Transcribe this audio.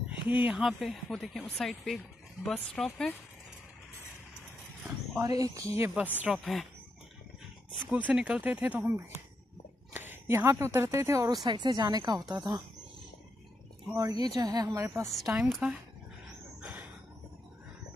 ये यहाँ पे वो देखें, उस साइड पे एक बस स्टॉप है और एक ये बस स्टॉप है। स्कूल से निकलते थे तो हम यहाँ पे उतरते थे और उस साइड से जाने का होता था। और ये जो है हमारे पास टाइम का है।